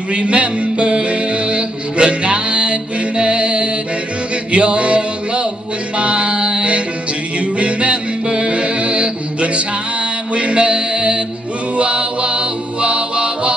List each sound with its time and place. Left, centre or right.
0.1 s music: right
5.9 s mantra: right
7.3 s music: right